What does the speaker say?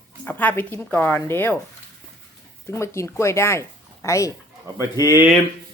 เอาผ้าไปทิ้มก่อนเร็ว ถึงมากินกล้วยได้ ไป เอาไปทีม